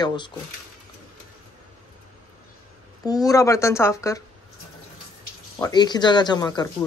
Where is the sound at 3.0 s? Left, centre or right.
Centre.